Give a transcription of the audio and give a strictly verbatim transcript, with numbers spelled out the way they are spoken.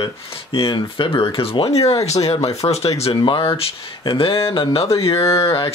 it in February, because one year I actually had my first eggs in March, and then another year I